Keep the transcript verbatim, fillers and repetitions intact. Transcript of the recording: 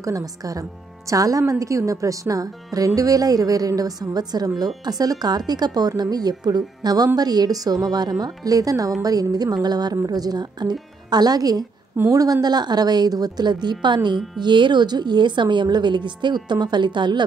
నమస్కారం. చాలా మందికి ఉన్న ప్రశ్న, రెండు వేల ఇరవై రెండవ సంవత్సరంలో అసలు కార్తీక పౌర్ణమి ఎప్పుడు? నవంబర్ ఏడు సోమవారమా లేదా నవంబర్ ఎనిమిది మంగళవారం రోజున అని. అలాగే మూడు వందల అరవై ఐదు ఒత్తుల దీపాన్ని ఏ రోజు ఏ సమయంలో వెలిగిస్తే ఉత్తమ ఫలితాలు.